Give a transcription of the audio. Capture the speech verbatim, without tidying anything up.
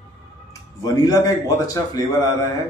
Vanilla का एक बहुत अच्छा फ्लेवर आ रहा है।